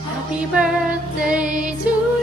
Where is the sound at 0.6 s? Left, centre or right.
Centre.